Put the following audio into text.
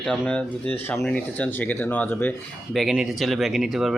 এটা আপনার যদি সামনে নিতে চান সেক্ষেত্রে নেওয়া যাবে, ব্যাগে নিতে চাইলে ব্যাগে নিতে পারবেন।